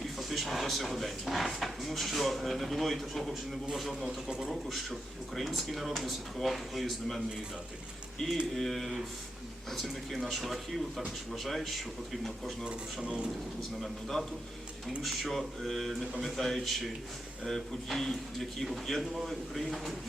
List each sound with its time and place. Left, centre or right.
0.2 s speech: centre
8.2 s speech: centre
12.6 s speech: centre
13.8 s speech: centre